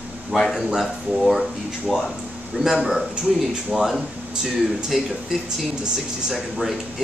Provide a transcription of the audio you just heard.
Right and left for each one. Remember, between each one, to take a 15 to 60 second break.